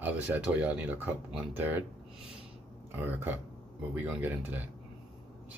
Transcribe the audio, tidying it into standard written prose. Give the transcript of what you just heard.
Obviously, I told you I need a cup, 1/3 or a cup, but we're gonna get into that.